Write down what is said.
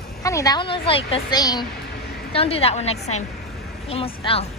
Honey, that one was the same. Don't do that one next time. You almost fell.